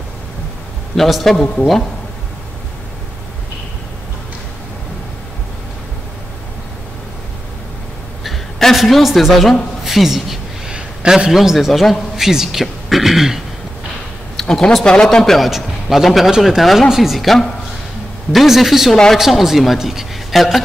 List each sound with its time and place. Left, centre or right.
0.9 s a man's voice: centre
8.2 s a woman's voice: centre
10.7 s a sound: centre
11.3 s a man's voice: centre
14.3 s a man's voice: centre